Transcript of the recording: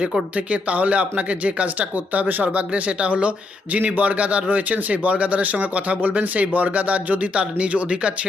Record থেকে, তাহলে আপনাকে যে কাজটা করতে হবে সর্বাগ্রে সেটা হলো যিনি বর্গাদার রয়েছেন সেই বর্গাদারের সঙ্গে কথা বলবেন। সেই বর্গাদার যদি তার নিজ অধিকার ছেড়ে